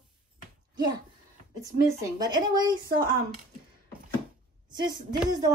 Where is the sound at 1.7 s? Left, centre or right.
Centre.